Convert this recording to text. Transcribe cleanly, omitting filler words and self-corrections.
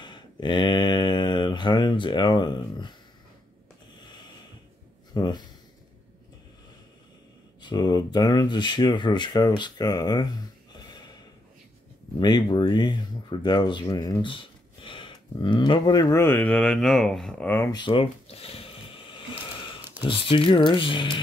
And Hines Allen. Huh. So Diamonds and Shield for Chicago Sky. Maybury for Dallas Wings. Nobody really that I know. So let's do yours.